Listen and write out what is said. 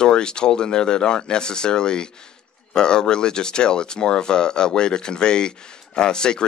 Stories told in there that aren't necessarily a religious tale. It's more of a way to convey sacred.